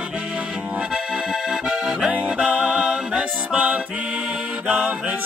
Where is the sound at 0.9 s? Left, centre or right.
Centre.